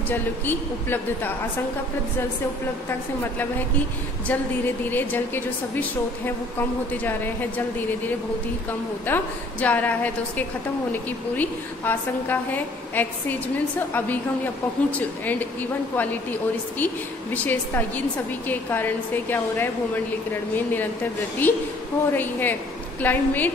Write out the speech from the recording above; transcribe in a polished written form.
जल की उपलब्धता, आशंकाप्रद जल से उपलब्धता से मतलब है कि जल धीरे धीरे, जल के जो सभी स्रोत हैं वो कम होते जा रहे हैं, जल धीरे धीरे बहुत ही कम होता जा रहा है, तो उसके ख़त्म होने की पूरी आशंका है। एक्सेज मीन्स अभिगम या पहुंच, and even quality और इसकी विशेषता, इन सभी के कारण से क्या हो रहा है, भूमंडलीकरण में निरंतर वृद्धि हो रही है। क्लाइमेट।